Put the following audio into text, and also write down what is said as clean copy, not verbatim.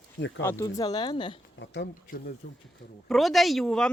А Не, камни. Тут зелене. А там черноземчик хороший. Продаю вам.